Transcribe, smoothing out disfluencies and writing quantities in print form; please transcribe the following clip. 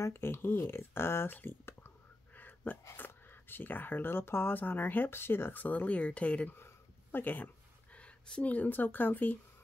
And he is asleep. Look, she got her little paws on her hips. She looks a little irritated. Look at him. Snoozing so comfy.